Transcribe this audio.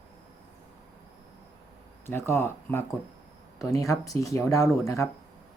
แล้วก็มากด ตัวนี้ครับสีเขียวดาวน์โหลดนะครับ